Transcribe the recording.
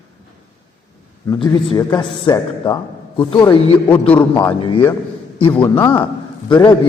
Ну дивіться, яка секта, котра її одурманює, і вона бере.